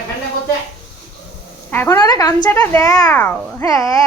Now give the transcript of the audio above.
এখন ওরা গামছাটা দাও। হ্যাঁ।